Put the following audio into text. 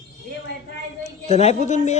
તને આપ્યું તું ને મેં?